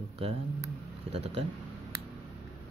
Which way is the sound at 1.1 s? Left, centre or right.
Right.